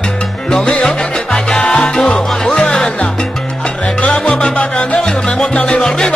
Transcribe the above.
Lo mío, puro, puro de verdad. Reclamo a Papá Candelo y se me monta negro arriba.